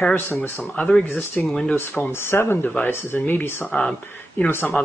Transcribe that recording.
Comparison with some other existing Windows Phone 7 devices and maybe some, some